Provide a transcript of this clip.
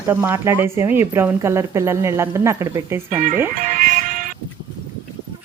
మాట్లాడేసేము. ఈ brown colour పిల్లల్ని వీళ్ళందరినీ అక్కడ పెట్టేసామండి.